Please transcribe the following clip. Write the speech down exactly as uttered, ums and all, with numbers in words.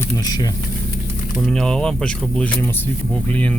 Ще поміняли лампочку в ближньому світлі, бо клієнт.